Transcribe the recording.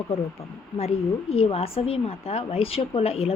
ఒక రూపము. మరియు ఈ వాసవి మాత వైశ్యకుల.